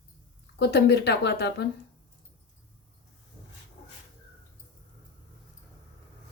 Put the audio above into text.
कोथिंबीर टाकू आता आपण.